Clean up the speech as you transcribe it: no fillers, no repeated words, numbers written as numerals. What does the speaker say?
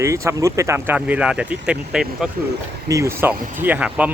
ชำรุดไปตามกาลเวลาแต่ที่เต็มๆก็คือมีอยู่2ที่หาป้อม